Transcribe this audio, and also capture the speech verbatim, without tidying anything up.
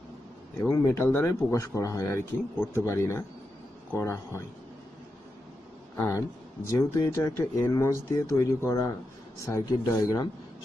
এবং মেটাল দ্বারাই প্রকাশ করা হয় আর কি, করতে পারি না, করা হয়। আর যেহেতু এটা একটা এনমস দিয়ে তৈরি করা সার্কিট ডায়াগ্রাম।